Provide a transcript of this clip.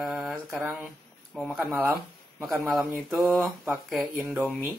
Sekarang mau makan malam. Makan malamnya itu pakai Indomie.